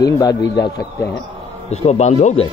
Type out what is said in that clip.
3 बार भी जा सकते हैं। उसको बांधोगे?